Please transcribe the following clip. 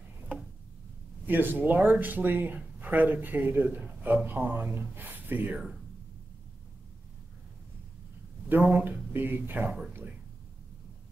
is largely predicated upon fear. Don't be cowardly.